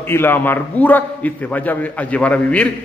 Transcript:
y la amargura y te vaya a llevar a vivir.